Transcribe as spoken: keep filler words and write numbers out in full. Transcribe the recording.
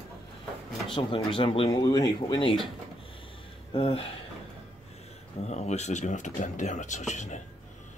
Something resembling what we need. What we need. Uh, well, that obviously is going to have to bend down a touch, isn't it?